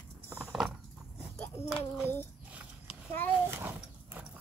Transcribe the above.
Nanny.